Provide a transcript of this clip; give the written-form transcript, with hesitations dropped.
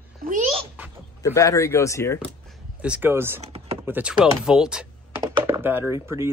The battery goes here. This goes with a 12-volt battery, pretty